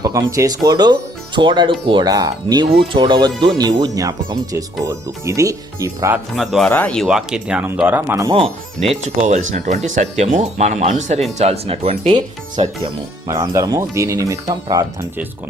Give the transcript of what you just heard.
జ్ఞాపకం చేసుకోడు, చూడడు కూడా. నీవు చూడవద్దు, నీవు జ్ఞాపకం చేసుకోవద్దు. ఇది ఈ ప్రార్థన ద్వారా, ఈ వాక్య ధ్యానం ద్వారా మనము నేర్చుకోవలసినటువంటి సత్యము, మనం అనుసరించాల్సినటువంటి సత్యము. మరి అందరము దీని నిమిత్తం ప్రార్థన చేసుకుందాం.